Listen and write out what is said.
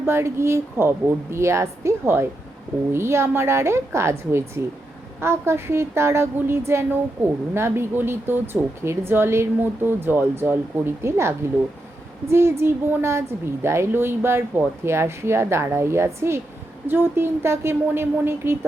বার গিয়ে খবর দিয়ে আসতে হয়। ওই আমার আর এক কাজ হয়েছে। আকাশের তারাগুলি যেন করুণা বিগলিত চোখের জলের মতো জ্বলজ্বল করিতে লাগিল। যে জীবন আজ বিদায় লইবার পথে আসিয়া দাঁড়াইয়াছে, যতীন তাকে মনে মনে।